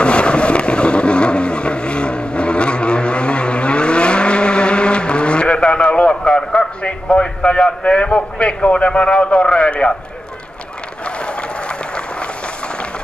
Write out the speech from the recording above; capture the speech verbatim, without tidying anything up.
Siirrytään luokkaan kaksi, voittaja Teemu Kvik, Uudenmaan Autourheilijat.